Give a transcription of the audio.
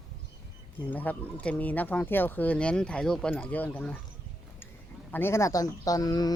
เห็นไหมครับ จะมีนักท่องเที่ยวคือเน้นถ่ายรูปกันหน่อยเยอะเหมือนกันนะ อันนี้ขนาดตอน